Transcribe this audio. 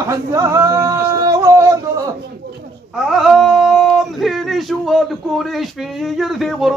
حزاوان. Am tini cwa lkulic fi yirdi.